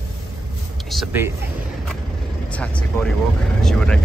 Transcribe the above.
It's a bit tatty bodywork, as you would